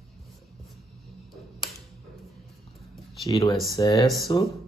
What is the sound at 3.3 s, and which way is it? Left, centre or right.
Speech, centre.